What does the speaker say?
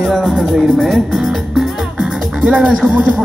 Antes de irme, ¿eh? Yo le agradezco mucho por